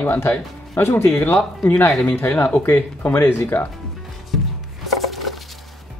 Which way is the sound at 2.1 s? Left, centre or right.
Left.